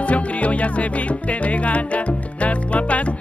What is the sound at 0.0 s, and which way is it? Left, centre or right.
Music, left.